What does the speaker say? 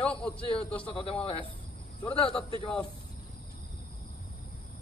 をモチーフとした建物です。それでは歌っていきます。